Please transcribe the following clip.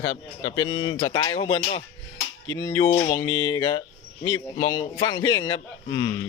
ครับก็เป็นสไตล์ของเพิ่นเนาะ กินอยู่หม่องนี้ก็มีหม่องฟังเพลงครับ